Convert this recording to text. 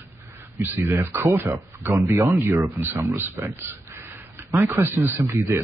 You see, they have caught up, gone beyond Europe in some respects. My question is simply this.